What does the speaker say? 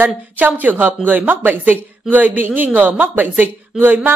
Trong trường hợp người mắc bệnh dịch, người bị nghi ngờ mắc bệnh dịch, người mang.